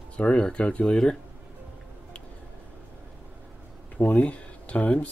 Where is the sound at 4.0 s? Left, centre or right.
Left.